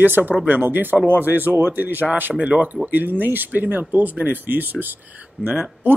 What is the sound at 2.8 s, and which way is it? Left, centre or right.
Speech, right.